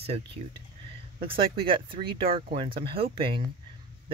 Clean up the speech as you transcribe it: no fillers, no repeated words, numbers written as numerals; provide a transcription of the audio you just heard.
So cute. Looks like we got three dark ones. I'm hoping.